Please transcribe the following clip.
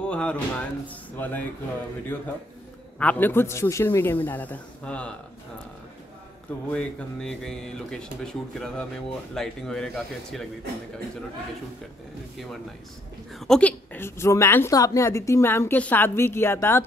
वो हाँ, रोमांस वाला एक वीडियो था। आपने खुद सोशल मीडिया में डाला था। हाँ, तो वो एक हमने कहीं लोकेशन पे शूट करा था, हमें वो लाइटिंग वगैरह काफ़ी अच्छी लग रही थी, हमने कहा कि चलो ठीक है शूट करते हैं, it came out nice. Okay, romance तो आपने अदिति मैम के साथ भी किया था।